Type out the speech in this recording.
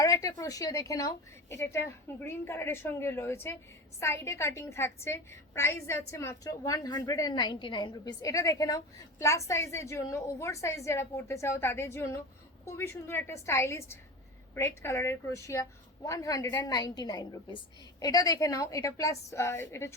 আরও একটা ক্রোশিয়া দেখে নাও, এটা একটা গ্রিন কালারের সঙ্গে রয়েছে, সাইডে কাটিং থাকছে, প্রাইস যাচ্ছে মাত্র 199 রুপিস। এটা দেখে নাও, প্লাস সাইজের জন্য, ওভার সাইজ যারা পড়তে চাও তাদের জন্য খুবই সুন্দর একটা স্টাইলিশ রেড কালারের ক্রোশিয়া, 199 রুপিস। এটা দেখে নাও, এটা প্লাস এটা।